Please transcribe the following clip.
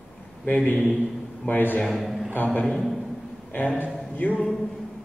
Maybe Malaysian company, and you.